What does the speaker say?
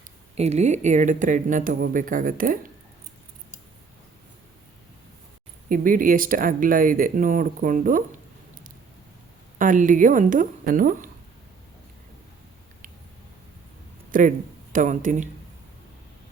ಇಲ್ಲಿ ಎರಡು ಥ್ರೆಡ್ನ ತಗೋಬೇಕಾಗತ್ತೆ. ಈ ಬೀಡ್ ಎಷ್ಟು ಅಗಲ ಇದೆ ನೋಡಿಕೊಂಡು ಅಲ್ಲಿಗೆ ಒಂದು ನಾನು ಥ್ರೆಡ್ ತಗೊತೀನಿ.